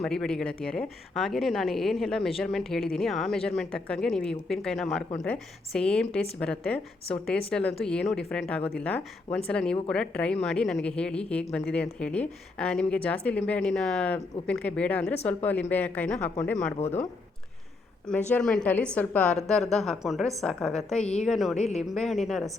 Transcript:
ಮರಿಬೇಡಿ ಗೆಳತಿಯರೇ. ಹಾಗೆಯೇ ನಾನು ಏನೆಲ್ಲ ಮೆಜರ್ಮೆಂಟ್ ಹೇಳಿದ್ದೀನಿ, ಆ ಮೆಜರ್ಮೆಂಟ್ ತಕ್ಕಂಗೆ ನೀವು ಈ ಉಪ್ಪಿನಕಾಯಿನ ಮಾಡಿಕೊಂಡ್ರೆ ಸೇಮ್ ಟೇಸ್ಟ್ ಬರುತ್ತೆ. ಸೊ ಟೇಸ್ಟಲ್ಲಂತೂ ಏನೂ ಡಿಫ್ರೆಂಟ್ ಆಗೋದಿಲ್ಲ. ಒಂದ್ಸಲ ನೀವು ಕೂಡ ಟ್ರೈ ಮಾಡಿ ನನಗೆ ಹೇಳಿ ಹೇಗೆ ಬಂದಿದೆ ಅಂತ ಹೇಳಿ. ನಿಮಗೆ ಜಾಸ್ತಿ ಲಿಂಬೆಹಣ್ಣಿನ ಉಪ್ಪಿನಕಾಯಿ ಬೇಡ ಅಂದರೆ ಸ್ವಲ್ಪ ಲಿಂಬೆಕಾಯಿನ ಹಾಕ್ಕೊಂಡೇ ಮಾಡ್ಬೋದು. ಮೆಜರ್ಮೆಂಟಲ್ಲಿ ಸ್ವಲ್ಪ ಅರ್ಧ ಅರ್ಧ ಹಾಕ್ಕೊಂಡ್ರೆ ಸಾಕಾಗತ್ತೆ. ಈಗ ನೋಡಿ, ಲಿಂಬೆಹಣ್ಣಿನ ರಸ.